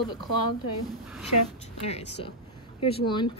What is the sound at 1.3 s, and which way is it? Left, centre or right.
Speech, left.